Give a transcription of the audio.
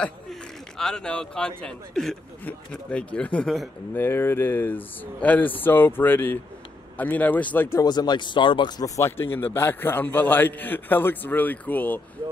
I don't know, content. Thank you. And there it is. That is so pretty. I mean, I wish like there wasn't like Starbucks reflecting in the background, but like that looks really cool.